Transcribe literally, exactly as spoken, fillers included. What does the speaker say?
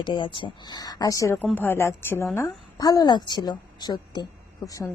কেটে গেছে, আর সেরকম ভয় লাগছিল না, ভালো লাগছিল সত্যি, খুব সুন্দর।